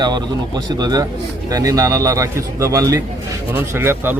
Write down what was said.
आवर्जून उपस्थित होत्या. त्यांनी नानाला राखीसुद्धा बांधली. म्हणून सगळ्या तालुक्या.